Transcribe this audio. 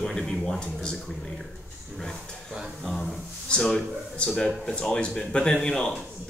Going to be wanting physically later, right? Right. So that's always been. But then, you know,